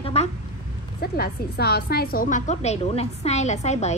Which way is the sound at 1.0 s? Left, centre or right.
Left.